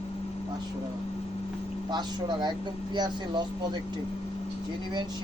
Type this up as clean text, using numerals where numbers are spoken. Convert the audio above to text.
500 টাকা, 500 টাকা, একদম clear sell loss প্রজেক্টে যে নেবেন।